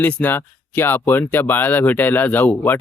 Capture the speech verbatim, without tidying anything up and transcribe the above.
ना की आपण त्या बाळाला भेटायला जाऊ. वाट.